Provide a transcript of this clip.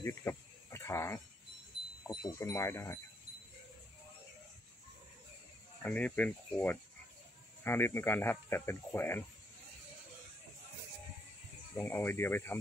ยึดกับกระถาง ก็ปลูกต้นไม้ได้ อันนี้เป็นขวด 5 ลิตรเหมือนกันนะครับแต่เป็นแขวน ลองเอาไอเดียไปทำ